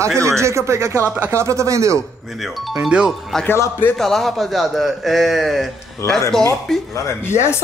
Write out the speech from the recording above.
Aquele dia que eu peguei aquela preta vendeu. Vendeu. Vendeu? Aquela preta lá, rapaziada, é top. Laramie. E essa